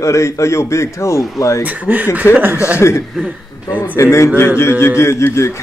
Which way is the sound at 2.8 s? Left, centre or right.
Left.